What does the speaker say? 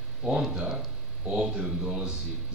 Onda ovde vam dolazi.